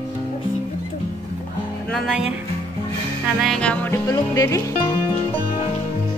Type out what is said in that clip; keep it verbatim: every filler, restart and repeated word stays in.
Nananya, Nananya nggak mau dipeluk, Dedi.